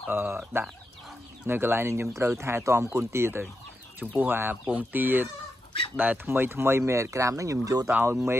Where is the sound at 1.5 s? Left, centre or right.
Right.